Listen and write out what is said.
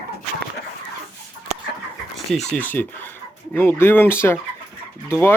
Стій, стій, стій. Ну, дивимося. 2.